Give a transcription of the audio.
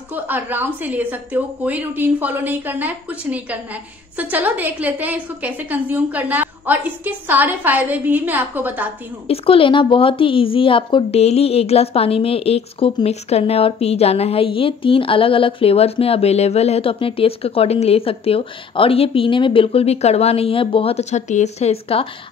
इसको आराम से ले सकते हो, कोई रूटीन फॉलो नहीं करना है, कुछ नहीं करना है। सो चलो देख लेते हैं इसको कैसे कंज्यूम करना है और इसके सारे फायदे भी मैं आपको बताती हूँ। इसको लेना बहुत ही इजी है, आपको डेली एक गिलास पानी में एक स्कूप मिक्स करना है और पी जाना है। ये 3 अलग अलग फ्लेवर्स में अवेलेबल है, तो अपने टेस्ट के अकॉर्डिंग ले सकते हो। और ये पीने में बिल्कुल भी कड़वा नहीं है, बहुत अच्छा टेस्ट है इसका।